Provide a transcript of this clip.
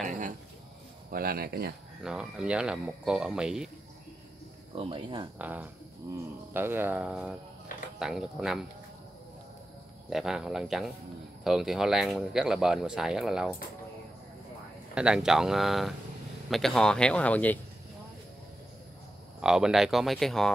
Này ha. Hoa lan này cả nhà. Nó em nhớ là một cô ở Mỹ. Cô Mỹ ha. À, tới tặng cho cô Năm. Đẹp ha, hoa lan trắng. Thường thì hoa lan rất là bền và xài rất là lâu. Nó đang chọn mấy cái hoa héo ha Vân Nhi. Ở bên đây có mấy cái hoa.